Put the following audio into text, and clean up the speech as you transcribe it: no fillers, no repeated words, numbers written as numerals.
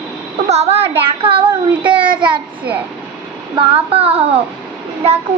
ও বাবা দেখো আবার উল্টে যাচ্ছে। বাবা দেখো।